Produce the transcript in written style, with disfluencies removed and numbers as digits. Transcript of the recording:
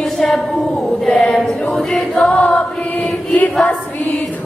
Же будем, люди добрі, кідь вас світ.